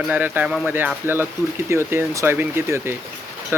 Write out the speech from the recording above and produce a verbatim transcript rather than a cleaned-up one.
येणाऱ्या टायमामध्ये आपल्याला तूर किती होते आणि सोयाबीन किती होते. तर.